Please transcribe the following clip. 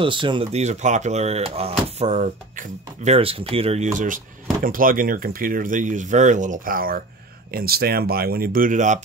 Assume that these are popular for various computer users. You can plug in your computer. They use very little power in standby. When you boot it up,